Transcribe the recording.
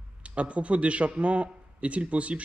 À propos d'échappement, est-il possible